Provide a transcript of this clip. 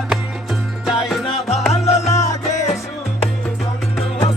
যাই না ভালো লাগে শুধু।